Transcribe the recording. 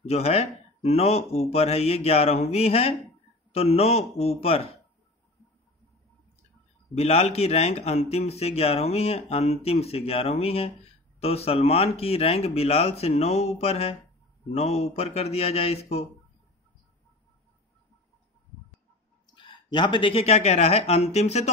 जो है 9 ऊपर है, ये 11वीं है तो 9 ऊपर। बिलाल की रैंक अंतिम से 11वीं है, अंतिम से 11वीं है, तो सलमान की रैंक बिलाल से 9 ऊपर है, 9 ऊपर कर दिया जाए इसको। यहाँ पे देखिए क्या कह रहा है, अंतिम से तो।